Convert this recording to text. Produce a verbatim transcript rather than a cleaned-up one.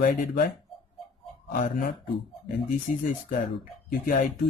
Divided by R naught two and this is a square root, क्योंकि आई to.